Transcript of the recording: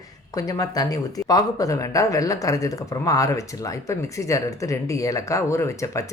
கொஞ்சமாக தண்ணி ஊற்றி பாகுப்பதம் வேண்டாம், வெல்லம் கரைஞ்சதுக்கப்புறமா ஆற வச்சிடலாம். இப்போ மிக்சி ஜார் எடுத்து 2 ஏலக்காய், ஊற வச்ச பச்சை